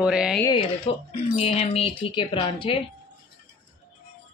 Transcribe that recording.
हो रहे हैं ये देखो, ये हैं मेथी के परांठे।